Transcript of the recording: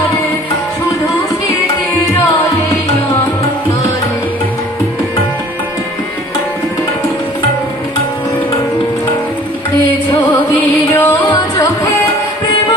শুধু স্মৃতি রয়ে অন্তরে। এ ছবির চোখে প্রেম।